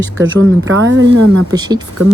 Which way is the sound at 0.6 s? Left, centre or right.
Right.